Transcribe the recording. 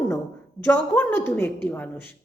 জঘন্য তুমি একটি মানুষ।